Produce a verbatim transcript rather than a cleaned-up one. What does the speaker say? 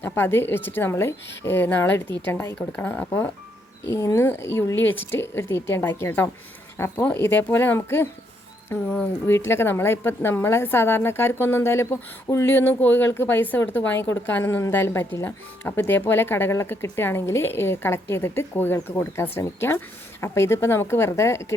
അപ്പോൾ അത് വെച്ചിട്ട് നമ്മൾ നാളെ ഒരു തീറ്റ ഉണ്ടാക്കി കൊടുക്കണം. അപ്പോൾ ഇന്ന് ഈ ഉള്ളി വെച്ചിട്ട് ഒരു തീറ്റ ഉണ്ടാക്കി കേട്ടോ. അപ്പോൾ ഇതേപോലെ നമുക്ക് വീട്ടിലൊക്കെ നമ്മളെ ഇപ്പം നമ്മളെ സാധാരണക്കാർക്കൊന്നും എന്തായാലും ഇപ്പോൾ ഉള്ളിയൊന്നും കോഴികൾക്ക് പൈസ കൊടുത്ത് വാങ്ങിക്കൊടുക്കാനൊന്നും എന്തായാലും പറ്റില്ല. അപ്പോൾ ഇതേപോലെ കടകളിലൊക്കെ കിട്ടുകയാണെങ്കിൽ കളക്ട് ചെയ്തിട്ട് കോഴികൾക്ക് കൊടുക്കാൻ ശ്രമിക്കാം. അപ്പോൾ ഇതിപ്പോൾ നമുക്ക് വെറുതെ.